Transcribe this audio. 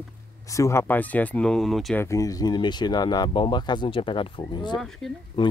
Se o rapaz não tinha vindo mexer na bomba, a casa não tinha pegado fogo. Eu acho que não. Um